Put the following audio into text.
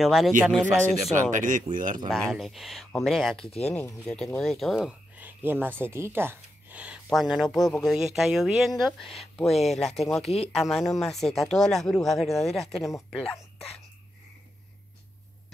Y es muy Vale también la de fácil de plantar y sobre. de cuidar también. Vale. Hombre, aquí tienen, yo tengo de todo. Y en macetita. Cuando no puedo, porque hoy está lloviendo, pues las tengo aquí a mano en maceta. Todas las brujas verdaderas tenemos plantas.